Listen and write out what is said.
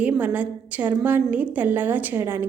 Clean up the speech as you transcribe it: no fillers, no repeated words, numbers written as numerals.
మన చర్మాన్ని తెల్లగా చేయడానికి.